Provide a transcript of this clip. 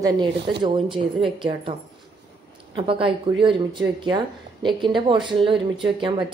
തന്നെ എടുത്ത് ജോയിൻ ചെയ്ത് വെക്കുക കേട്ടോ. അപ്പോൾ കൈക്കുഴി ഒരുമിച്ച് വെക്കുക. നെക്കിന്റെ പോർഷനിൽ ഒരുമിച്ച് വെക്കാൻ പറ്റില്ല.